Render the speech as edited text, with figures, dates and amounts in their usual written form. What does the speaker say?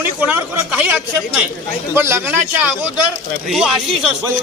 कोणी कोणावर कोणा काही आक्षेप नाही, पण लग्नाच्या अगोदर तू आशिष असतो.